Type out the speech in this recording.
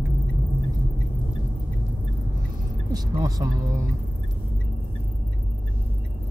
It's nice and warm.